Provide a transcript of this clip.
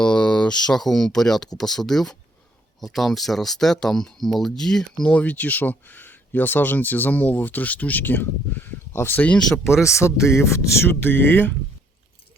Шаховому порядку посадив. А там все росте, там молоді, нові ті, що я саджанці замовив три штучки. А все інше пересадив сюди.